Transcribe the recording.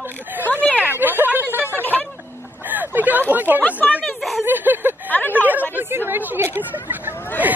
Come here. What farm is this again? What farm is this? I don't know, but it's rich she is.